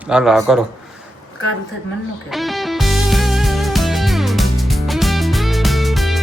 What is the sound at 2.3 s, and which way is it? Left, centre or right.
Music, centre.